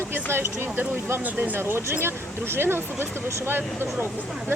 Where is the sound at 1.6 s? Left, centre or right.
Right.